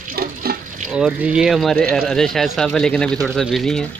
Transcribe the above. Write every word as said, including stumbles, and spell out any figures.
और जी ये हमारे अजय शाहिद साहब है, लेकिन अभी थोड़ा सा बिज़ी हैं।